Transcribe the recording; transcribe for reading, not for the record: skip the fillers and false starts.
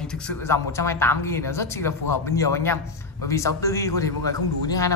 Thì thực sự dòng 128 GB nó rất chi là phù hợp với nhiều anh em, bởi vì 64 GB có thể mọi người không đủ, như hai.